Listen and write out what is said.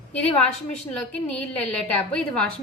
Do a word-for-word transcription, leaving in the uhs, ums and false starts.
ఇది వాషింగ్ మిషన్లోకి నీళ్ళు వెళ్ళే ట్యాప్. ఇది వాషింగ్.